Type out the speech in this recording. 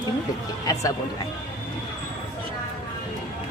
देखिए ऐसा बोलना है।